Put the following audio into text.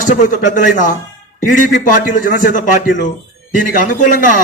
రాష్ట్ర ప్రభుత్వ పెద్దలైన టీడీపీ పార్టీలు, జనసేన పార్టీలు దీనికి అనుకూలంగా.